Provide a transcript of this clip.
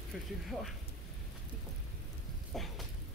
54.